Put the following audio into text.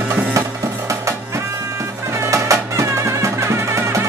(no speech)